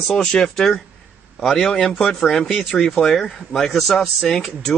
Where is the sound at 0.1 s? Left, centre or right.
Centre.